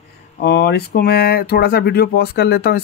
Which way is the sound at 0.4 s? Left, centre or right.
Left.